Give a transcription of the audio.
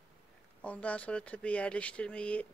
Ondan sonra tabii yerleştirmeyi.